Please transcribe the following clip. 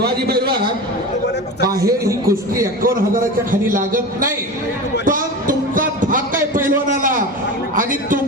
शिवाजी पैलवान, बाहेर ही कुस्ती 51,000च्या खाली लागत नाही, पण तुमचा धाक आहे पैलवानाला आणि.